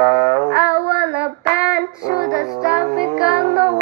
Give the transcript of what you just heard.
I wanna bend to the traffic on the.